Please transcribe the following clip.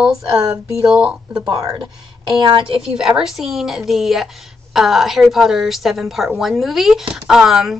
Of Beedle the Bard. And if you've ever seen the Harry Potter 7 Part 1 movie,